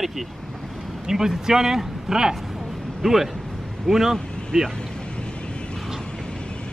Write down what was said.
In posizione 3, 2, 1, via.